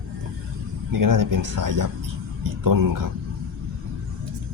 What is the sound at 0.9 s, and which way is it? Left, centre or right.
Speech, right.